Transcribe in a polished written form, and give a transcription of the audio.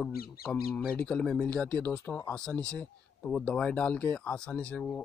कम medical में मिल जाती है दोस्तों आसानी से, तो वो दवाई डाल के आसानी से वो।